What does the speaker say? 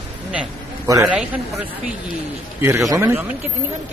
Ναι. Ωραία. Αλλά είχαν προσφύγει οι εργαζόμενοι και την είχαν.